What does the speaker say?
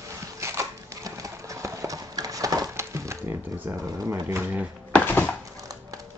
Damn things out of it. What am I doing here?